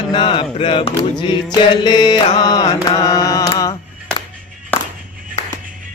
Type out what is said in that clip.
प्रभु जी चले आना।